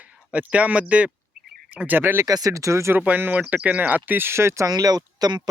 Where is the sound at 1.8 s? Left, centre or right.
Right.